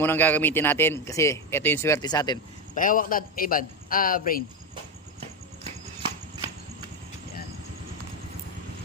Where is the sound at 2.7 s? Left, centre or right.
Left.